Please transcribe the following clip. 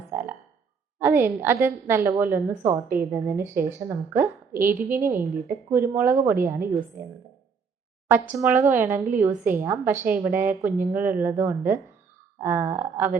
മസാല. അത് നല്ലപോലെ ഒന്ന് സോട്ട് ചെയ്തതിന് ശേഷം നമുക്ക് എരിവിന് വേണ്ടിയിട്ട് കുരുമുളക് പൊടിയാണ് യൂസ് ചെയ്യുന്നത്. പച്ചമുളക് വേണമെങ്കിൽ യൂസ് ചെയ്യാം, പക്ഷേ ഇവിടെ കുഞ്ഞുങ്ങളുള്ളത് കൊണ്ട് അവർ.